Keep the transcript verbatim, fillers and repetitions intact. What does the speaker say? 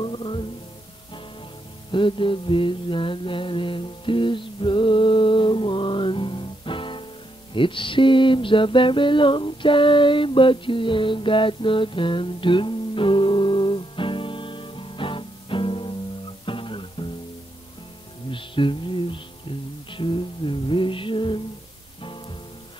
But the vision that is this blow on. It seems a very long time, but you ain't got no time to know. It's the vision to the vision.